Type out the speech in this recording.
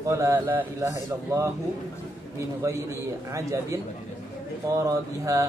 Qala la ilaha illallah min ghairi ajabin tara biha.